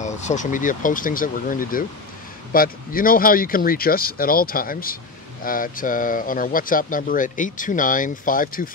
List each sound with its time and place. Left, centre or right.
0.0 s speech: left